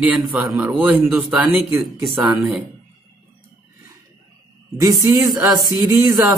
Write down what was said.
Indian farmer, वो हिंदुस्तानी किसान है। This is a series of